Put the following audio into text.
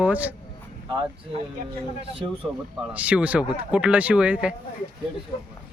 आज शिव सोबत पाळा. शिवसोबत. कुठला शिव आहे काय? सोबत.